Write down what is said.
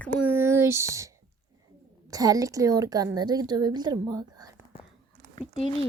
Mış. Terlikle yorganları dövebilirim galiba. Bir deneyeyim.